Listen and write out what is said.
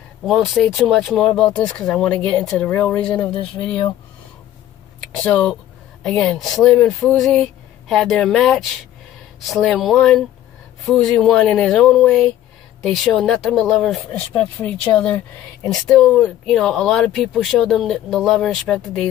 Won't say too much more about this because I want to get into the real reason of this video. So, again, Slim and Fousey had their match. Slim won. Fousey won in his own way. They showed nothing but love and respect for each other. And still, you know, a lot of people showed them the love and respect that they